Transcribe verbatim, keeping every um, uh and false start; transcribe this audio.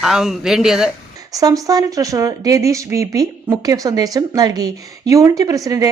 വേണ്ടിയത്. സംസ്ഥാന treasurer Ratheesh V P മുഖ്യ സന്ദേശം നൽകി. Unit president.